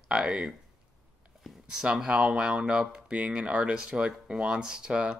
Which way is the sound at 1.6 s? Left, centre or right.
Centre.